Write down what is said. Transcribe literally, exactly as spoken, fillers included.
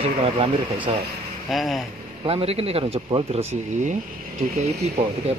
Sing tambah plamir gak iso. Heeh. Plamir iki nek kadung jebol diresiki, dikei pipa, dikei.